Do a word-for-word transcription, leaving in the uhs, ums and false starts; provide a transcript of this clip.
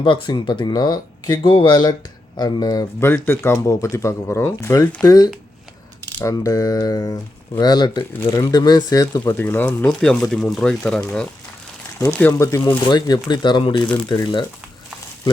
Unboxing பார்த்தீங்கன்னா கெகோ wallet and belt combo பற்றி பார்க்க போகிறோம். பெல்ட்டு அண்டு வேலெட்டு இது ரெண்டுமே சேர்த்து பார்த்தீங்கன்னா நூற்றி ஐம்பத்தி மூணு ரூபாய்க்கு தராங்க. நூற்றி ஐம்பத்தி மூணு ரூபாய்க்கு எப்படி தர முடியுதுன்னு தெரியல.